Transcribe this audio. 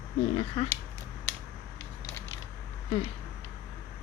นี่นะคะ